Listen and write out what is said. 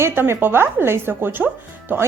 તમે પૌવા લઈ શકો છો. તો.